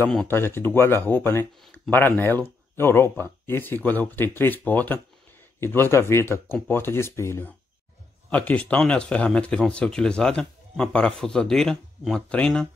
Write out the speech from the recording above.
A montagem aqui do guarda-roupa, né? Maranello, Europa. Esse guarda-roupa tem três portas e duas gavetas com porta de espelho. Aqui estão, né, as ferramentas que vão ser utilizadas: uma parafusadeira, uma trena.